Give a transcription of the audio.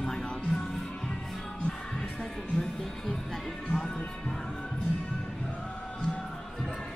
Oh my god. It's like a birthday cake that you've always wanted.